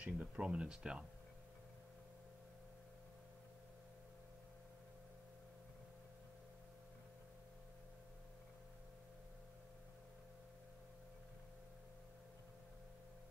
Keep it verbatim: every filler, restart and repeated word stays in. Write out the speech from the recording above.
The prominence down.